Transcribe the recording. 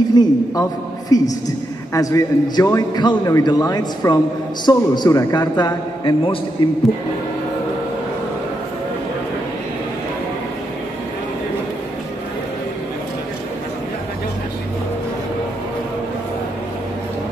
Evening of feast as we enjoy culinary delights from Solo, Surakarta, and most important.